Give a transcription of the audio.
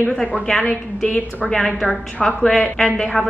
With like organic dates, organic dark chocolate, and they have